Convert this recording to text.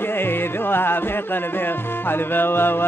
ذوها في قلبي حلبة.